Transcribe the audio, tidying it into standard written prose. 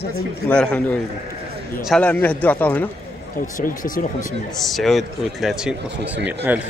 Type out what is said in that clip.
الله يرحم الوالدين. شحال عمي حدو عطاو هنا؟ 39 و500. 39 و500 الف.